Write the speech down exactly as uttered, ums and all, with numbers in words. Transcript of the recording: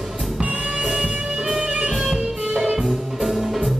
(no speech)